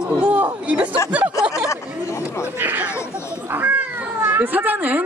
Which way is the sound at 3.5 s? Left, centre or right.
Right.